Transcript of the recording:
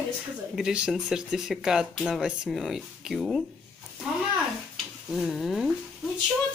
Гришин сертификат на 8 Q. Мама, ничего.